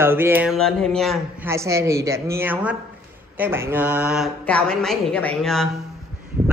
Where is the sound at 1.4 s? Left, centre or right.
Centre.